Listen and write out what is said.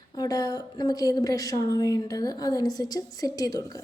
അവിടെ നമുക്ക് ഏത് ബ്രഷാണോ വേണ്ടത് അതനുസരിച്ച് സെറ്റ് ചെയ്ത് കൊടുക്കുക.